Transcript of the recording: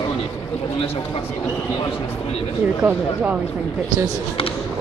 On leżał płasko, on powinien być na stronie, wiesz. You recording it as well, you're taking pictures.